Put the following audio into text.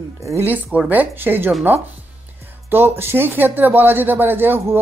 Release করবে সেই জন্য। তো সেই ক্ষেত্রে বলা যেতে পারে যে